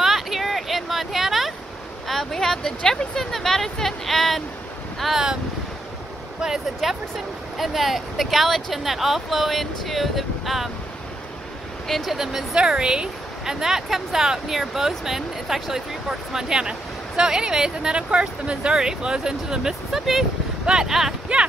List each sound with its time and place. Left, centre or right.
0.0 s a sound: centre
2.0 s speech: centre
5.0 s speech: centre
6.8 s speech: centre
11.9 s speech: centre
12.2 s speech: centre
18.7 s speech: centre
21.3 s speech: centre